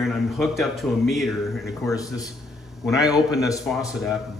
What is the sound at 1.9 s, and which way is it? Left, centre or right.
Speech, centre.